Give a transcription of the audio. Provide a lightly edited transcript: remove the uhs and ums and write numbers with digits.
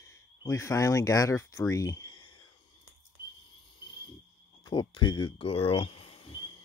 We finally got her free. Poor piggy girl.